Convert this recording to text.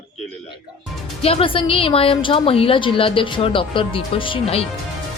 केलेलं आहे. या प्रसंगी एमआयएमच्या महिला जिल्हाध्यक्ष डॉक्टर दीपश्री नाईक.